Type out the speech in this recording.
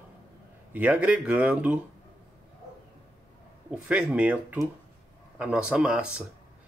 E agregando o fermento à nossa massa.